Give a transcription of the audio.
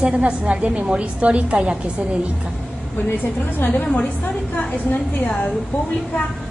Centro Nacional de Memoria Histórica y a qué se dedica? Bueno, el Centro Nacional de Memoria Histórica es una entidad pública.